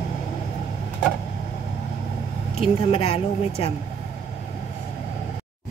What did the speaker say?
กินธรรมดาโลกไม่จำ